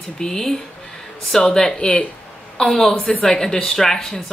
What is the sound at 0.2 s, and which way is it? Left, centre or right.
A woman's voice, centre.